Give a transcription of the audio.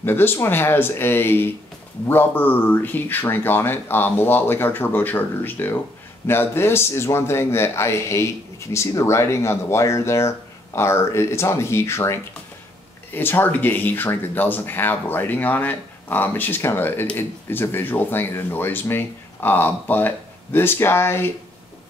Now this one has a rubber heat shrink on it, a lot like our turbochargers do. Now this is one thing that I hate. Can you see the writing on the wire there? Or it's on the heat shrink. It's hard to get heat shrink that doesn't have writing on it. It's just kind of, it's a visual thing. It annoys me. But this guy,